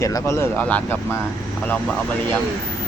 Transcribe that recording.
จ็ดแล้วก็เลิกเอาหลานกลับมาเอาเรามาเอามาเลี้ยง